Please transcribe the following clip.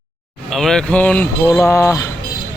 আমরা এখন ভোলা।